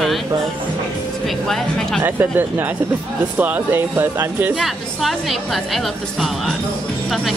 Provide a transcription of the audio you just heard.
A plus. It's great. What am I talking I said that. No, I said the slaw's A plus. I'm just. Yeah, the slaw's an A plus. I love the slaw a lot. Slaw's my